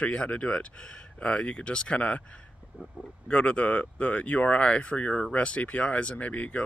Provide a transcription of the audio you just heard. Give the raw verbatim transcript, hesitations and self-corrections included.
Show you how to do it. Uh, you could just kind of go to the, the U R I for your REST A P Is and maybe go.